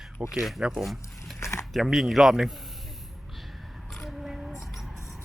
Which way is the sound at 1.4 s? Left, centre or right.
Left.